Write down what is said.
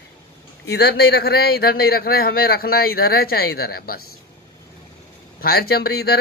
इधर नहीं रख रहे हैं, इधर नहीं रख रहे हैं, हमें रखना है इधर है चाहे इधर है, बस। फायर चैम्बर इधर।